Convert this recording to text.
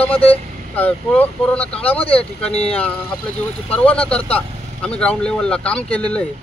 Corona काळामध्ये या ठिकाणी आपल्या जीवाची पर्वा न करता आम्ही ग्राउंड लेवलला काम केलेलं आहे.